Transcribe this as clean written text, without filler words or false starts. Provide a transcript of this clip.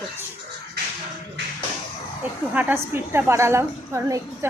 একটু হাঁটার স্পিডটা বাড়ালাম, কারণ একটুতে।